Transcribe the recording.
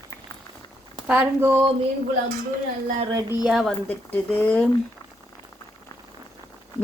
பாருங்கோ, மீன் குழம்பு நல்லா ரெடியாக வந்துட்டுது.